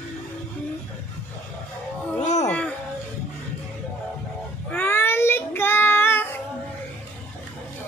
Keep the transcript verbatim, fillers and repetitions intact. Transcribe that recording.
Wow. Halika.